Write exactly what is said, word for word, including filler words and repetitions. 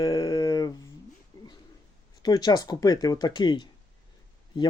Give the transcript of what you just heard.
В той час купити отакий.